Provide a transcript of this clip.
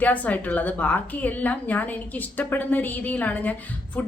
വ്യത്യാസമായിട്ടുള്ളത്. ബാക്കിയെല്ലാം ഞാൻ എനിക്ക് ഇഷ്ടപ്പെടുന്ന രീതിയിലാണ് ഞാൻ ഫുഡ്.